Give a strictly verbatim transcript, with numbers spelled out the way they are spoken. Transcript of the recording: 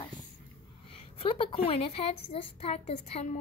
Flip a coin. If heads, this attack does ten more.